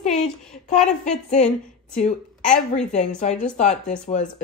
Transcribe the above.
Page kind of fits in to everything. So I just thought this was